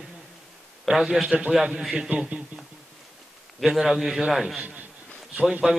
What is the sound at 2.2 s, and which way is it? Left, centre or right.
Speech, right.